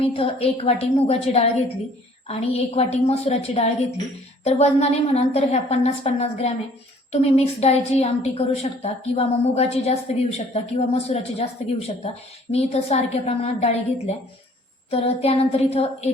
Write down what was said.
इथं एक वाटी मुगाची डाळ घेतली आणि एक वाटी मसुराची डाळ घेतली. तर वजनाने म्हणाल तर ह्या 50-50 ग्रॅम आहे. तुम्ही मिक्स डाळीची आमटी करू शकता किंवा मग मुगाची जास्त घेऊ शकता किंवा मसुराची जास्त घेऊ शकता. मी इथं सारख्या प्रमाणात डाळी घेतल्या. तर त्यानंतर इथं एक